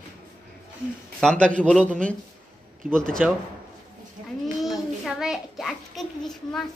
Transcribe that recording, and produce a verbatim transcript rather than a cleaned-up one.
শান্তা, কিছু বলো, তুমি কি বলতে চাও? আমি সবাই আজকে ক্রিসমাস।